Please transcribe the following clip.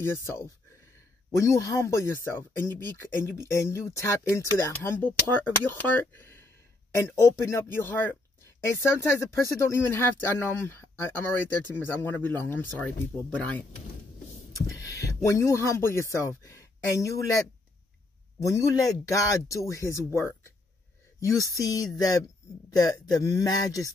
Yourself. When you humble yourself and you tap into that humble part of your heart and open up your heart. And sometimes the person don't even have to. I know I'm already 13 minutes. I'm going to be long. I'm sorry, people, but I am. When you humble yourself and when you let God do his work, you see the majesty.